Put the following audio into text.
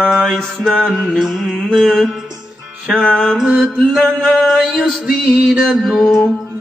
Isnan nemne siya met lang ayos di dano.